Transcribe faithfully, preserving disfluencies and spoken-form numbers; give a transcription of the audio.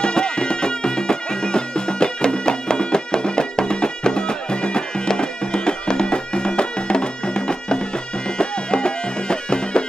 (no speech)